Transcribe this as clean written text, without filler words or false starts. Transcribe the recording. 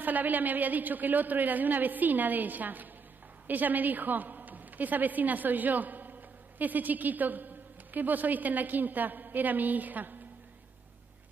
Falabella me había dicho que el otro era de una vecina de ella. Ella me dijo, esa vecina soy yo. Ese chiquito que vos oíste en la quinta era mi hija.